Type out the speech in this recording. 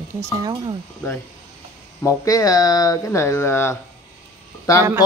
Cái 6 thôi. Đây. Một cái này là tam.